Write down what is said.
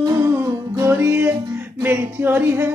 गोरिए मेरी थ्योरी है।